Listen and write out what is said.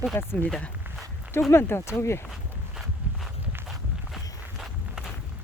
것 같습니다. 조금만 더 저 위에.